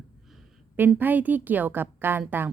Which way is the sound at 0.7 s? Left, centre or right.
Right.